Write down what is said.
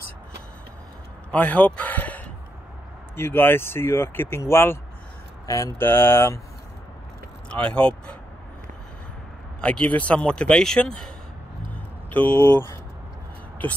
I hope you guys, you are keeping well, and I hope I give you some motivation to